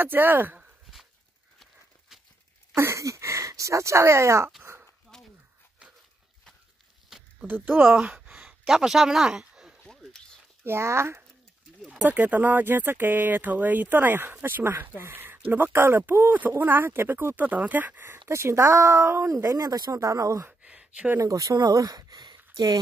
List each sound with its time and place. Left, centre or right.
0.0 s speech: right
2.7 s speech: right
4.7 s a sound: right
5.1 s a sound: centre
7.8 s speech: centre
9.8 s a sound: centre
10.6 s speech: right
12.0 s speech: right
17.4 s speech: right
18.3 s speech: right
20.0 s speech: right